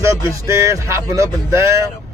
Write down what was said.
Up the stairs, hopping up and down.